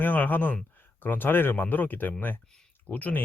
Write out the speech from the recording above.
하는 그런 자리를 만들었기 때문에 꾸준히.